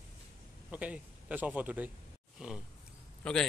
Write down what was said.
Okay, that's all for today. Okay.